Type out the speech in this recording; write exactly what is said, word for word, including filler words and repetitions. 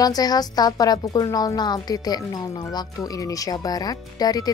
Jalan Sehat start pada pukul nol enam nol nol waktu Indonesia Barat dari.